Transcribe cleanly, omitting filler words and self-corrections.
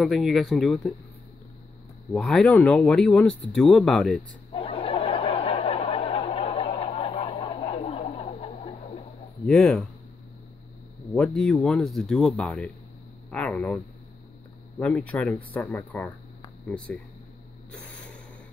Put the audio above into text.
Something you guys can do with it? Well, I don't know. What do you want us to do about it? Yeah. What do you want us to do about it? I don't know. Let me try to start my car. Let me see.